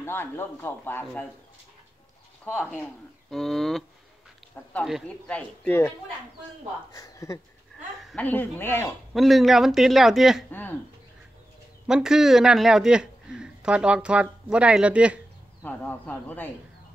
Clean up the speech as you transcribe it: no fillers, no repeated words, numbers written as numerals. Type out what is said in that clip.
นอนลมเข้าปากก็คอแห้ง ก็ต้องปิดไว้ ติ เป็นผู้ดังปึ้งบ่ มันลึงแล้ว มันลึงแล้ว มันติดแล้วติ มันคือนั่นแล้วติ ถอดออกถอดบ่ได้แล้วติ ถอดออกถอดบ่ได้